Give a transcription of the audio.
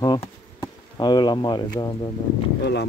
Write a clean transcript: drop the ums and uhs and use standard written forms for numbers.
A, ăla mare, da, da, da. Ăla.